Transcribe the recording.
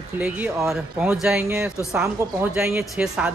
खुलेगी और पहुंच जाएंगे। तो शाम को पहुंच जाएंगे 6-7।